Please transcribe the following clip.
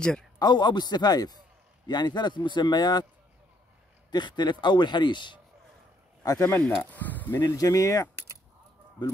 أو أبو السفايف، يعني ثلاث مسميات تختلف، أو الحريش. أتمنى من الجميع.